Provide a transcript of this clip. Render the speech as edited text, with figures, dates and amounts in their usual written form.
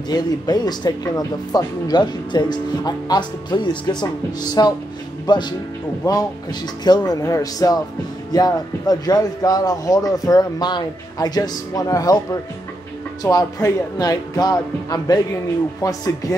Daily basis, taking all the fucking drugs she takes. I ask her please get some help, but she won't, 'cause she's killing herself. Yeah, the drugs got a hold of her mind. I just want to help her. So I pray at night, God, I'm begging you once again.